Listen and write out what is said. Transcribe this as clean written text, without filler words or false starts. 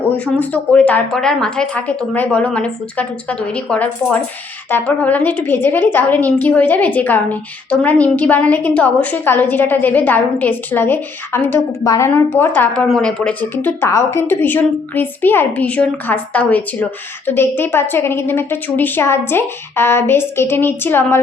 ওই সমস্ত করে তারপরে আর মাথায় থাকে, তোমরাই বলো। মানে ফুচকা টুচকা তৈরি করার পর তারপর ভাবলাম যে একটু ভেজে ফেলি, তাহলে নিমকি হয়ে যাবে। যে কারণে তোমরা নিমকি বানালে কিন্তু অবশ্যই কালো জিরাটা দেবে, দারুণ টেস্ট লাগে। আমি তো বানানোর পর তারপর মনে পড়েছে, কিন্তু তাও কিন্তু ভীষণ ক্রিস্পি আর ভীষণ খাস্তা হয়েছিল। তো দেখতেই পাচ্ছ এখানে কিন্তু আমি একটা ছুরির সাহায্যে বেশ কেটে নিচ্ছি লম্বা।